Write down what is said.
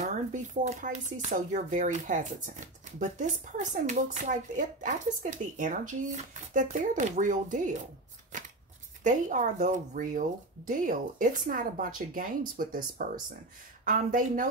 Before, Pisces, so you're very hesitant. But this person looks like, I just get the energy that they're the real deal. They are the real deal. It's not a bunch of games with this person. They know.